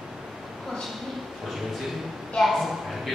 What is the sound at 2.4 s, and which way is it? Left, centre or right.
Speech, centre.